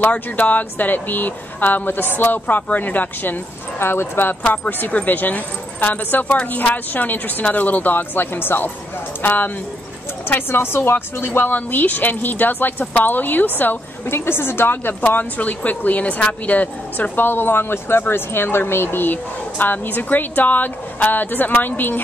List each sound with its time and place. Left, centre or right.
0.0 s a woman's voice: left
3.8 s a woman's voice: left
6.2 s speech: left
6.5 s a woman's voice: left
9.2 s a woman's voice: left
10.2 s a woman's voice: left
14.1 s a woman's voice: left